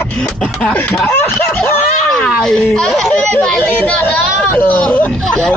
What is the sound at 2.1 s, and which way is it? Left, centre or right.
Speech, centre.